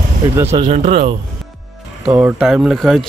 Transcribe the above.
ଏଇଠି ତ service centre. ଆଉ ତ ଟାଇମ୍ ଲେଖା ହେଇଛି।